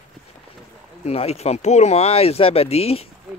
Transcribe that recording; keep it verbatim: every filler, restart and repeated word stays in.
Na, itt van Purma Áj Zebedi.